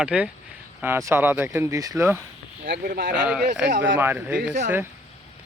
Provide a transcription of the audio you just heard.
মাঠে চারা দেখেন দিছিল, একবার মার হয়ে গেছে। একবার মার হয়ে গেছে।